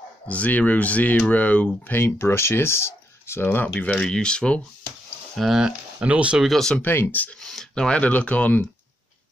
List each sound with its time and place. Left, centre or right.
0.3 s speech: left
2.0 s speech: left
3.4 s speech: left
4.0 s speech: centre
5.3 s speech: centre
5.9 s speech: right
6.3 s speech: centre
6.8 s speech: left
7.3 s speech: centre; by 8.6 s left